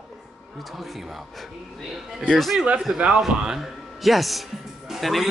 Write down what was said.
What are you talking about? If somebody left the valve on. Yes. Then it